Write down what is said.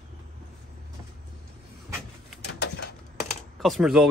Customers always